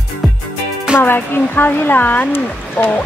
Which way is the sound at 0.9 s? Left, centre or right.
Left.